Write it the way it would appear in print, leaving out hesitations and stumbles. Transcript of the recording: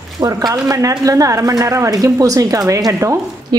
ஒரு 1/4 மணி நேரத்துலேருந்து அரை மணி நேரம் வரைக்கும் பூசணிக்காய் வேகட்டும்.